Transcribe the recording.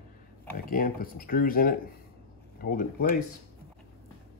Back in, put some screws in it, hold it in place.